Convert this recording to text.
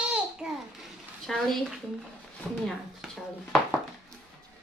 Charlie. Yeah, Charlie.